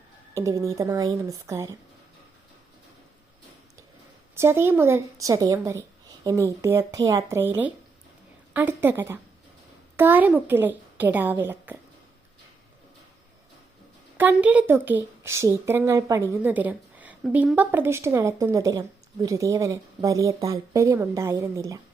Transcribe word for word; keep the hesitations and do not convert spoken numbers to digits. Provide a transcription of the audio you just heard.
എന്റെ വിനീതമായ നമസ്കാരം. ചതയം മുതൽ ചതയം വരെ എന്ന ഈ തീർത്ഥയാത്രയിലെ അടുത്ത കഥ കാരമുക്കിലെ കെടാവിളക്ക്. കണ്ടിടത്തൊക്കെ ക്ഷേത്രങ്ങൾ പണിയുന്നതിലും ബിംബപ്രതിഷ്ഠ നടത്തുന്നതിലും ഗുരുദേവന് വലിയ താല്പര്യമുണ്ടായിരുന്നില്ല.